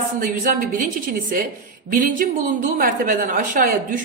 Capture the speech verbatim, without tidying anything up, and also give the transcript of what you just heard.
Yüzen bir bilinç için ise bilincin bulunduğu mertebeden aşağıya düş.